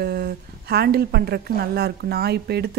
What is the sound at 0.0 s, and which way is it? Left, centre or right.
A woman's voice, right.